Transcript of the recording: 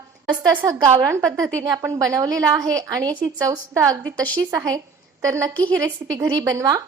मस्त असा गावरान पद्धतीने आपण बनवलेला आहे आणि याची चवसुद्धा अगदी तशीच आहे. तर नक्की ही रेसिपी घरी बनवा.